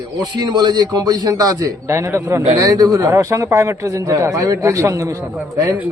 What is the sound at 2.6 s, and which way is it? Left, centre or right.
Speech, right.